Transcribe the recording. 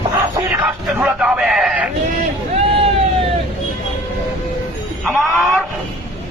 ফাঁসির কাস্টে ঝুলাতে হবে। আমার।